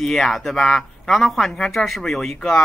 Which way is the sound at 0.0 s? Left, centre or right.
Centre.